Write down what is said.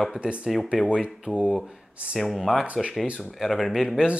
Eu testei o P8 C1 Max, acho que é isso, era vermelho, mesmo.